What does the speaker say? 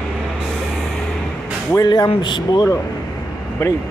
Williamsburg Bridge.